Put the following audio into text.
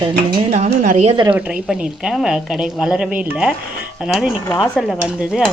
நானும் நிறைய தடவை ட்ரை பண்ணியிருக்கேன், வளரவே இல்லை. அதனால் இன்றைக்கி வாசலில் வந்தது.